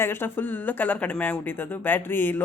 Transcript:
ಆಗಷ್ಟು full colour ಕಡಿಮೆ ಆಗ್ಬಿಟ್ಟಿತ್ತು ಅದು ಬ್ಯಾಟ್ರಿ.